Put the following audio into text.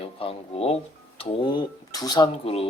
광고 두산그룹.